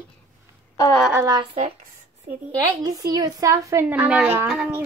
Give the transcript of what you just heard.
Elastics. See these? Yeah, you see yourself in the mirror. And I'm